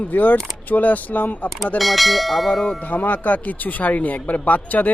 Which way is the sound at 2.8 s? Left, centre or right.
Left.